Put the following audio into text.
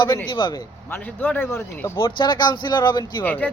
হবেন কিভাবে? মানুষের দোয়াটাই বড় জিনিস। তো ভোট ছাড়া কাউন্সিলর হবেন কিভাবে?